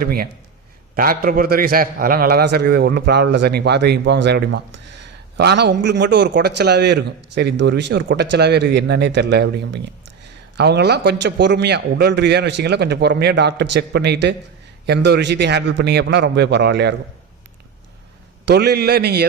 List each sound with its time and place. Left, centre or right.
0.0 s a man's voice: right
18.4 s a man's voice: right